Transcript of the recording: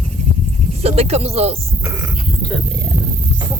Sadakamız olsun. Tövbe yarabbim.